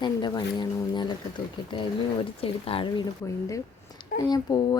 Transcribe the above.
എന്റെ പണിയാണ് ഊഞ്ഞാലൊക്കെ തൂക്കിയിട്ട്. അതിന് ഒരു ചെടി താഴെ വീണ് പോയിട്ടുണ്ട്. ഞാൻ പൂവ്.